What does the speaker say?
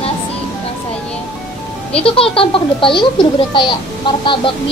Nasi rasanya. Dia tuh kalau tampak depannya tuh bener-bener kayak martabak.